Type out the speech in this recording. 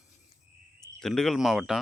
திண்டுக்கல் மாவட்டம்.